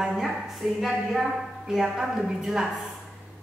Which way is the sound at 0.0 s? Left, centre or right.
Centre.